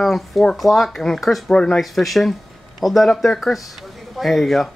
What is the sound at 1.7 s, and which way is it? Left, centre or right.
Speech, centre.